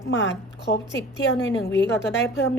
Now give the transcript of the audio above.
Mart ครบ 10 เที่ยวใน 1 week เราจะได้เพิ่ม